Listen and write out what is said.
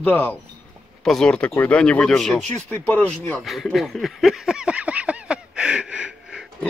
Дал. Позор такой, да, не выдержал. Вообще чистый порожняк, блядь, помню.